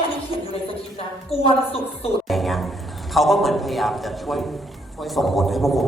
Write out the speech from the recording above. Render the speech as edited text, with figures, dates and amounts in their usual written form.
อันนี้เขียนอยู่ในสคริปต์นะ กวนสุด อะไรเงี้ยเขาก็เหมือนพยายามจะช่วยส่งบทให้พวกผม